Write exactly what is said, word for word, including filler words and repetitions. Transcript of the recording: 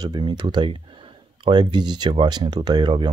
Żeby mi tutaj, o, jak widzicie, właśnie tutaj robią.